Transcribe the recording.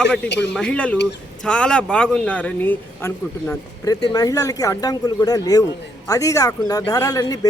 కాబట్టి ఇప్పుడు మహిళలు చాలా బాగున్నారని అనుకుంటున్నాను. ప్రతి మహిళలకి అడ్డంకులు కూడా లేవు. అది కాకుండా ధరలన్నీ.